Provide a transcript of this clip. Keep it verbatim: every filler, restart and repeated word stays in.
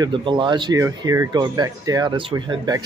The Bellagio here going back down as we head back.